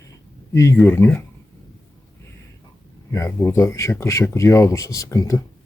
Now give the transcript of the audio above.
İyi görünüyor. Yani burada şakır şakır yağ olursa sıkıntı.